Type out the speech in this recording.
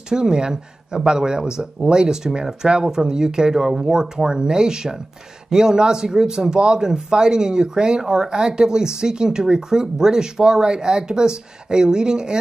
Two men, by the way, that was the latest two men, have traveled from the UK to a war-torn nation. Neo-Nazi groups involved in fighting in Ukraine are actively seeking to recruit British far-right activists. A leading